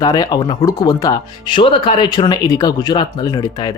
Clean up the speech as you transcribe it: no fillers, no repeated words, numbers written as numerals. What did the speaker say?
ಅವ್ರನ್ನ ಹುಡುಕುವಂತ ಶೋಧ ಕಾರ್ಯಾಚರಣೆ ಇದೀಗ ಗುಜರಾತ್ನಲ್ಲಿ ನಡೀತಾ ಇದೆ.